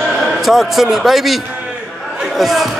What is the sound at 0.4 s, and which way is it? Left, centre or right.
A man's voice, centre.